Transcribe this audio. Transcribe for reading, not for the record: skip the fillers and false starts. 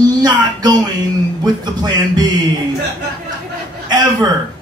Not going with the plan B. Ever.